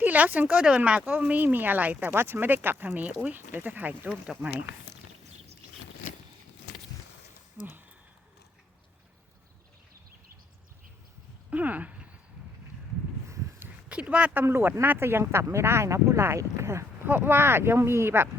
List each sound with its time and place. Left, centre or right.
0.0 s speech: right
7.6 s speech: right
11.5 s speech: right
13.8 s speech: centre
14.4 s speech: right
17.1 s speech: right